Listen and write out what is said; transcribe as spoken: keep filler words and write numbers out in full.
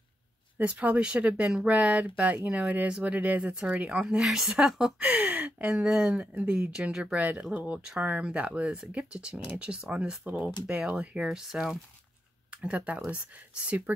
This probably should have been red, but you know, it is what it is. It's already on there. So, and then the gingerbread little charm that was gifted to me. It's just on this little bail here. So I thought that was super